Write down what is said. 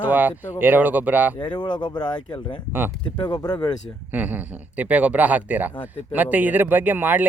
ಅಥವಾ ಎರೆಹುಳು ಗೊಬ್ಬರ? ಎರೆಹುಳ ಗೊಬ್ಬರ ಹಾಕಿಲ್ರಿ. ತಿಪ್ಪೆ ಗೊಬ್ಬರ ಬೆಳೆಸಿ. ಹ್ಮ್ ಹ್ಮ್ ಹ್ಮ್ ತಿಪ್ಪೆ ಗೊಬ್ಬರ ಹಾಕ್ತೀರಾ? ತಿಪ್ಪೆ. ಮತ್ತೆ ಇದ್ರ ಬಗ್ಗೆ.